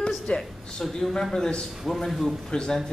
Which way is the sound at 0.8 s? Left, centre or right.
Centre.